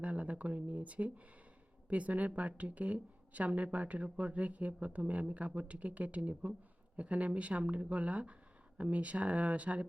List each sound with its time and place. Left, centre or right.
0.0 s a woman's voice: right